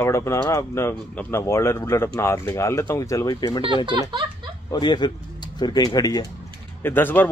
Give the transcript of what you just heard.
अपना ना अपना वॉलेट वॉलेट अपना हाथ निकाल लेता हूँ कि चल भाई पेमेंट करें चले, और ये फिर कहीं खड़ी है। ये 10 बार।